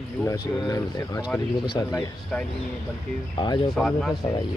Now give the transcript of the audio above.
योग सिर्फ हमारी आज कल युवा के साथ ही है। लाइफ स्टाइल ही नहीं है, बल्कि आज और कल में सारा।